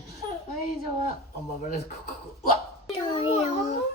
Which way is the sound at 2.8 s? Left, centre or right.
Centre.